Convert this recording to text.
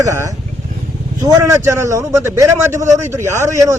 ಆಗ ಸುವರ್ಣ ಚಾನೆಲ್ ಅವನು ಬಂದ, ಬೇರೆ ಮಾಧ್ಯಮದವರು ಇದ್ರು, ಯಾರು ಏನು.